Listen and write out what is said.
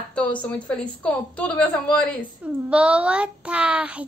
Sou muito feliz com tudo, meus amores. Boa tarde.